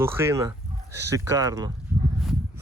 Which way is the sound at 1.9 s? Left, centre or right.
Centre.